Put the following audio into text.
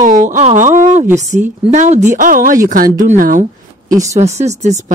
Oh, you see, now the all you can do now is to assist this.